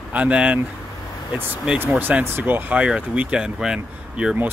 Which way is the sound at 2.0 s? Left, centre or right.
Right.